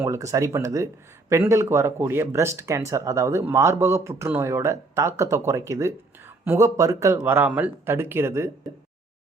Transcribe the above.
உங்களுக்கு சரி பண்ணுது. பெண்களுக்கு வரக்கூடிய பிரஸ்ட் கேன்சர், அதாவது மார்பக புற்றுநோயோட தாக்கத்தை குறைக்குது. முகப்பருக்கள் வராமல் தடுக்கிறது.